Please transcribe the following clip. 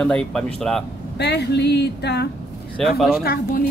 Aí pra misturar. Perlita, Você vai falando, né?